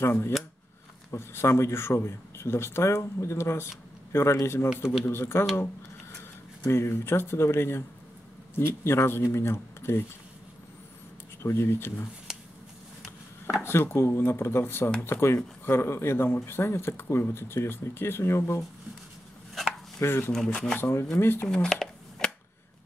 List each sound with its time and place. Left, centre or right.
0.0 s speech: left
6.7 s speech: left
11.4 s speech: left
13.7 s speech: left
20.0 s speech: left
20.3 s speech: centre
21.2 s speech: left
21.5 s shuffling cards: centre